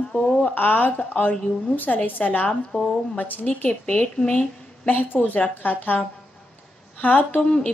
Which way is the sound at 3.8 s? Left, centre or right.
Centre.